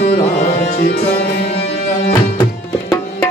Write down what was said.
सुरार्चितलिङ्गम्।